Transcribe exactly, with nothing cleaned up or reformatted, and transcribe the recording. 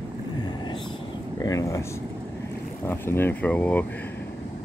Yes, very nice afternoon for a walk.